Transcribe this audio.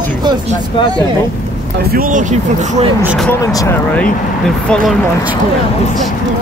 If you're looking for cringe commentary, then follow my Twitch.